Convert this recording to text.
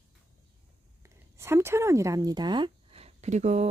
3,000원이랍니다. 그리고